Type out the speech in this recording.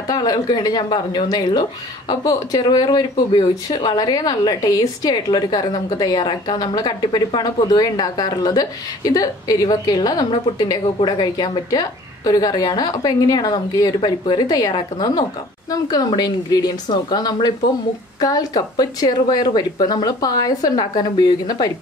ആളുകൾക്ക് വേണ്ടി ഞാൻ പറഞ്ഞു എന്നേ ഉള്ളൂ. അപ്പോൾ ചെറുപയർ പരിപ്പ് ഉപയോഗിച്ച് വളരെ നല്ല ടേസ്റ്റി ആയിട്ടുള്ളൊരു കറി നമുക്ക് തയ്യാറാക്കാം. നമ്മൾ കട്ടിപ്പരിപ്പാണ് പൊതുവെ ഉണ്ടാക്കാറുള്ളത്. ഇത് എരിവൊക്കെയുള്ള നമ്മുടെ പുട്ടിന്റെയൊക്കെ കൂടെ കഴിക്കാൻ പറ്റിയ ഒരു കറിയാണ്. അപ്പോൾ എങ്ങനെയാണ് നമുക്ക് ഈ ഒരു പരിപ്പ് കറി തയ്യാറാക്കുന്നത് നോക്കാം. നമുക്ക് നമ്മുടെ ഇൻഗ്രീഡിയൻസ് നോക്കാം. നമ്മളിപ്പോൾ 3/4 കപ്പ് ചെറുപയർ പരിപ്പ്, നമ്മൾ പായസം ഉണ്ടാക്കാൻ ഉപയോഗിക്കുന്ന പരിപ്പ്.